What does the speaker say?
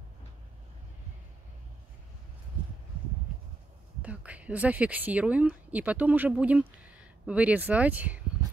Так, зафиксируем и потом уже будем вырезать.